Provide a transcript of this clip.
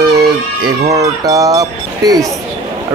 11:23।